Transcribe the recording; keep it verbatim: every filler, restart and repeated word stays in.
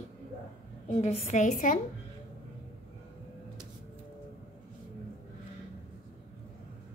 In the station.